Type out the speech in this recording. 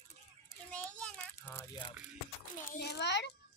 ये मेरी है ना? हाँ, ये आप।